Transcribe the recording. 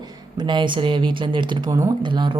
விநாயகர் சிலையை வீட்டிலேருந்து எடுத்துகிட்டு போகணும். இதெல்லாம்.